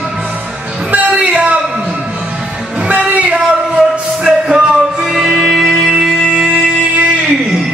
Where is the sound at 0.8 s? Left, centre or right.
Right.